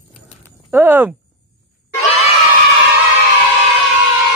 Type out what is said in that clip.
Om.